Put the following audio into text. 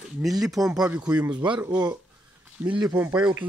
Milli pompa bir kuyumuz var. O milli pompaya 30.